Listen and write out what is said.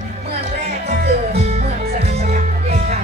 เมืองแรกก็คือเมืองสหัสขันธ์นั่นเองค่ะ